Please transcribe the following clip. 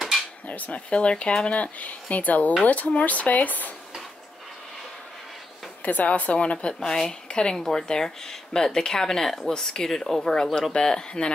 There's my filler cabinet. Needs a little more space because I also want to put my cutting board there, but the cabinet will scoot it over a little bit, and then